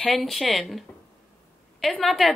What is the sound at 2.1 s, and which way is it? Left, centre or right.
Speech, centre.